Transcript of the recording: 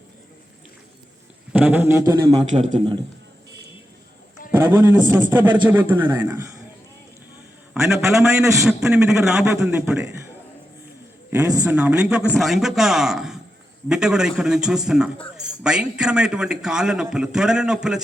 ప్రభు నీతోనే మాట్లాడుతున్నాడు. ప్రభు నిన్ను స్వస్థపరచబోతున్నాడు. ఆయన బలమైన శక్తిని మీ దగ్గర రాబోతుంది ఇప్పుడే యేసు నామములో. ఇంకొక బిడ్డ కూడా ఇక్కడ నేను చూస్తున్నా, భయంకరమైనటువంటి కాళ్ళ నొప్పులు, తొడల నొప్పుల.